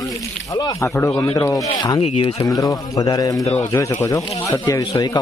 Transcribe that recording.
આ થોડુંક મિત્રો ભાંગી ગયું છે મિત્રો વધારે. મિત્રો, જોઈ શકો છો, 2751.